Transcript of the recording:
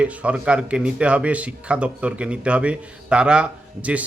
সরকারকে নিতে হবে, শিক্ষা দপ্তরকে নিতে হবে। তারা যে